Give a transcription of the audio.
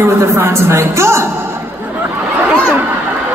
With a fan tonight. Good.